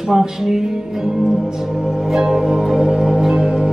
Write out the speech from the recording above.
Machst nichts.